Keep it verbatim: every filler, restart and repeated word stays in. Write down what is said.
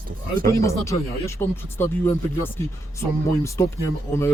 Ale to nie ma znaczenia. Ja się panu przedstawiłem, te gwiazdki są moim stopniem, one.